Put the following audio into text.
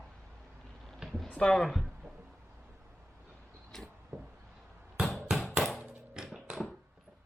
Ставимо.